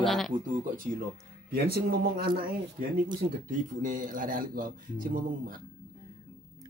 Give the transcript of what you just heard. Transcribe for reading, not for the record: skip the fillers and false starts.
Anak. Putu kok Cina. Biyen sing ngomong anake, biyen niku sing gedhe ibune lare alit wae. Sing ngomong mak.